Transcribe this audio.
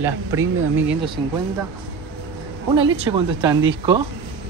Las Pringles 2550. ¿Una leche cuánto está en disco?